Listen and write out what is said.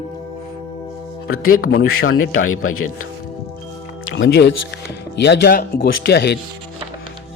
प्रत्येक मनुष्याने टाळले पाहिजेत. म्हणजेच या ज्या गोष्टी आहेत.